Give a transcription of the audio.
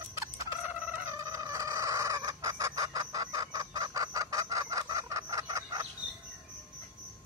(no speech)